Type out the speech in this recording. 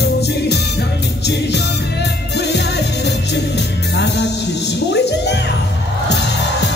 다 같이 소리 질러!